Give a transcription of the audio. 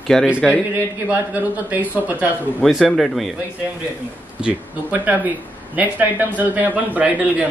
क्या रेट का है? रेट की बात करूँ तो 2350 रुपए। वही सेम रेट में ही है। वही सेम रेट में जी। दुपट्टा भी। नेक्स्ट आइटम चलते हैं अपन ब्राइडल के।